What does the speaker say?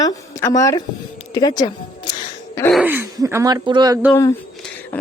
আমার, ঠিক আছে, আমার পুরো একদম।